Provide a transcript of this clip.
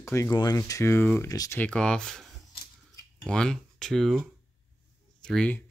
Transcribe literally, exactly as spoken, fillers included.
Going to just take off one, two, three,